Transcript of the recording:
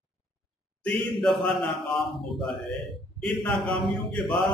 3 दफा नाकाम होता है। इन नाकामियों के बाद।